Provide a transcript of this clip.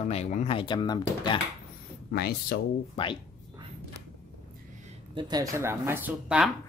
Con này vẫn 250k. Máy số 7. Tiếp theo sẽ là máy số 8.